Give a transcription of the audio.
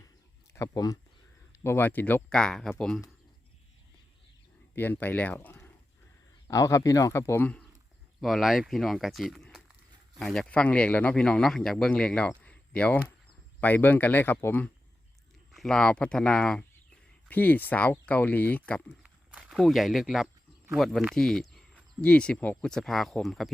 ครับผม บ่ว่าจิลกกาครับผม เปลี่ยนไปแล้ว เอาครับพี่น้องครับผม บ่ไลพี่น้องกะจิอยากฟังเลขแล้วเนาะพี่น้องเนาะอยากเบิ้งเลขแล้ว เดี๋ยวไปเบิ้งกันเลยครับผม ลาวพัฒนา พี่สาวเกาหลีกับ ผู้ใหญ่ลึกลับงวดวันที่ 26 พฤษภาคมครับ